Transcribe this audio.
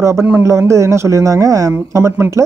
அமெண்ட்மெண்ட்டில் வந்து என்ன சொல்லியிருந்தாங்க, அமெண்ட்மெண்ட்டில்.